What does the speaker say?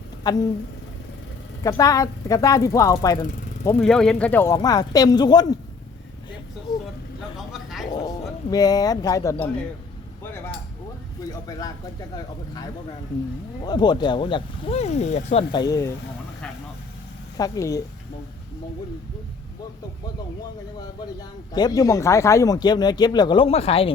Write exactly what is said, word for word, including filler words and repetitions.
อันกระต้ากระต้าที่พ่อเอาไปนั่นผมเหลียวเห็นเขาเจ้าออกมา เต็มทุกคน เก็บสดๆ แล้วเขาก็ขายสด แม่นขายตอนนั้น ๆบ่ได้บ่ได้ว่าโอ้ยกูเอาไปล้างก็จะเอาไปขายบ่แม่น อืมโอ้ยโพดแต่ผมอยากโอ้ยอยากส่วนไป หมอมันคักเนาะ คักอีหลี มองมองวุ่นบ่ต้องบ่ต้องห่วงกันยังว่าบ่ได้ย่าง เก็บอยู่หม่องขายขายอยู่หม่องเก็บเนี่ยเก็บแล้วก็ลงมาขายนี่